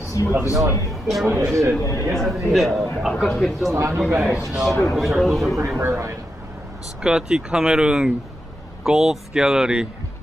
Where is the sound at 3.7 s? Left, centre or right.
Right.